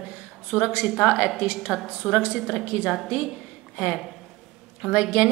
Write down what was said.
सुरक्षिता अतिष्ठत, सुरक्षित रखी जाती है। वैज्ञानिक।